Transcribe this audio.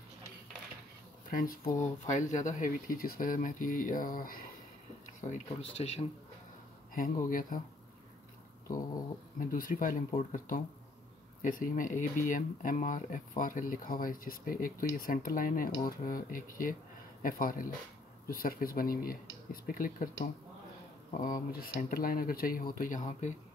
Friends, वो file ज़्यादा heavy थी जिस वजह से मेरी sorry total station hang हो गया था। तो मैं दूसरी फ़ाइल इंपोर्ट करता हूँ। ऐसे ही मैं ABM MR FRL लिखा हुआ है, जिस पे एक तो ये सेंटर लाइन है और एक ये FRL है जो सरफेस बनी हुई है। इस पर क्लिक करता हूँ और मुझे सेंटर लाइन अगर चाहिए हो तो यहाँ पे।